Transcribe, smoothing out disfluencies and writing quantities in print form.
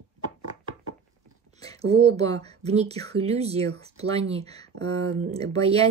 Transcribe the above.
Вы оба в неких иллюзиях в плане боязни.